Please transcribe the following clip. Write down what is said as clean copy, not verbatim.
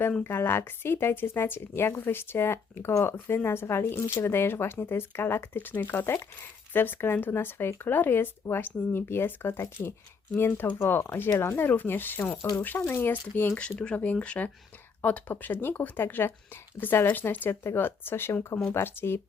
Galaxy. Dajcie znać, jak wyście go wy nazwali. Mi się wydaje, że właśnie to jest galaktyczny kotek. Ze względu na swoje kolory jest właśnie niebiesko, taki miętowo-zielony, również się rusza, no i jest większy, dużo większy od poprzedników, także w zależności od tego, co się komu bardziej